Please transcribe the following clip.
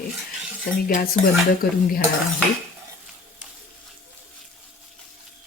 तर मी गॅस बंद करून घेणार आहे.